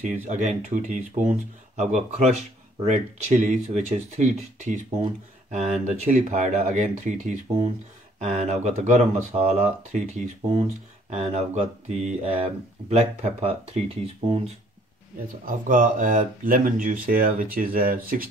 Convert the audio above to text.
Seeds, again 2 teaspoons. I've got crushed red chilies, which is 3 teaspoons, and the chili powder, again 3 teaspoons, and I've got the garam masala, 3 teaspoons, and I've got the black pepper, 3 teaspoons. Yes, I've got lemon juice here, which is 6